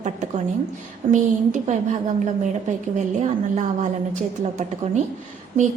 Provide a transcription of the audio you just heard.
పట్టుకొని మీ ఇంటి పైభాగంలో మేడపైకి వెళ్ళి ఆ నల్ల ఆవాలను చేతిలో పట్టుకొని మీ